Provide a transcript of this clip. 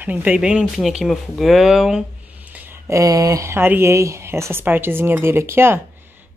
Limpei bem limpinho aqui meu fogão. Areei essas partezinhas dele aqui, ó.